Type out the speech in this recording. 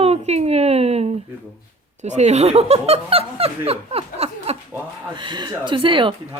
웃긴 거. 그래도. 주세요. 아, 주세요. 와, 주세요. 와, 진짜. 주세요. 다.